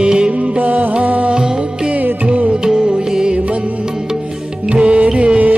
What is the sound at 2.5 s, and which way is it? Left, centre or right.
Music, right.